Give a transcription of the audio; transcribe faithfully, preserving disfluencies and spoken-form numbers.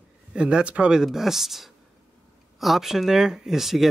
And that's probably the best option there, is to get